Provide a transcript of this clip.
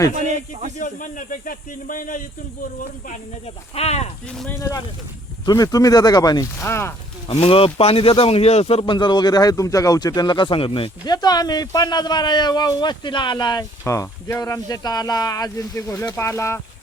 किती दिवस म्हणण्यापेक्षा 3 महिने इथून बोरवरून पाणी नाही देता. 3 महिने झाले. तुम्ही देता का पाणी? हा. मग पाणी देता, मग हे सरपंच वगैरे आहे तुमच्या गावचे, त्यांना का सांगत नाही? देतो आम्ही. 50-12 वस्तीला आलाय. देवराम शेट आला, आजींची घोलप आला.